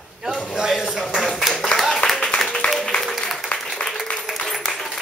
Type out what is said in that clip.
Daar is applaus.